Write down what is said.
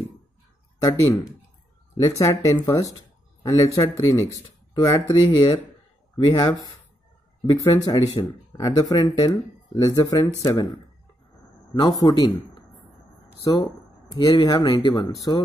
13. Let's add 10 first and let's add 3 next. To add 3 here, we have big friends addition. Add the friend 10, less the friend 7. Now 14. So here we have 91. So